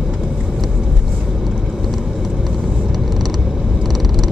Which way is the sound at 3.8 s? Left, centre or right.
Centre.